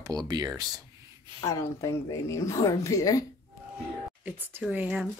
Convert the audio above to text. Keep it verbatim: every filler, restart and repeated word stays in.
Couple of beers. I don't think they need more beer. Beer. It's two A M.